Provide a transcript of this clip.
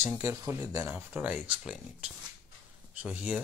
Carefully, then after I explain it. So here.